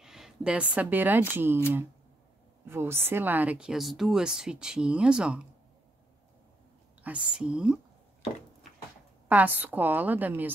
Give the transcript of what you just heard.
Dessa beiradinha. Vou selar aqui as duas fitinhas, ó. Assim. Passo cola da mesma.